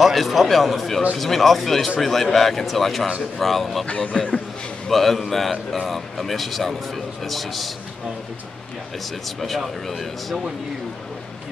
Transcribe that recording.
It's probably on the field because, I mean, off the field he's pretty laid back until I try and rile him up a little bit. But other than that, I mean, it's just out on the field. It's just, it's special. It really is. Knowing you.